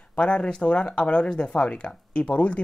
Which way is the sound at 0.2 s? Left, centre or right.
Left.